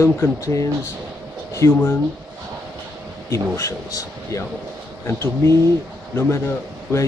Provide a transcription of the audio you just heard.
Film contains human emotions, yeah. And to me, no matter where